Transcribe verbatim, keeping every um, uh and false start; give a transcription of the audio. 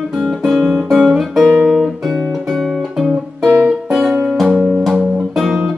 (no speech)